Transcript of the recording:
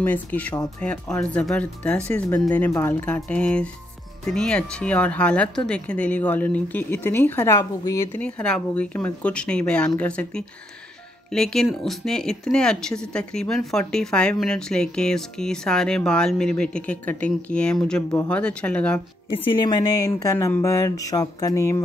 में इसकी शॉप है और ज़बरदस्त इस बंदे ने बाल काटे हैं, इतनी अच्छी। और हालत तो देखें दिल्ली कॉलोनी की, इतनी ख़राब हो गई, इतनी ख़राब हो गई कि मैं कुछ नहीं बयान कर सकती। लेकिन उसने इतने अच्छे से तकरीबन 45 मिनट्स लेके उसकी सारे बाल मेरे बेटे के कटिंग किए हैं। मुझे बहुत अच्छा लगा, इसीलिए मैंने इनका नंबर, शॉप का नेम।